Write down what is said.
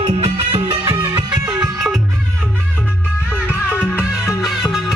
(no speech)